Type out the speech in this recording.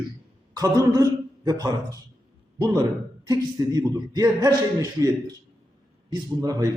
Kadındır ve paradır. Bunların tek istediği budur. Diğer her şey meşruiyettir. Biz bunlara hayır.